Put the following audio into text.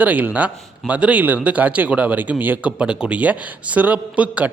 ரயில்னா மதுரையிலிருந்து காச்சிகுடா வரைக்கும் இயக்கப்படக்கூடிய சிறப்பு.